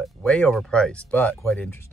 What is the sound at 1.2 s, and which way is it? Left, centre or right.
Speech, left.